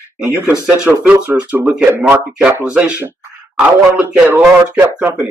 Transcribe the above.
And you can set your filters to look at market capitalization. I want to look at large cap companies.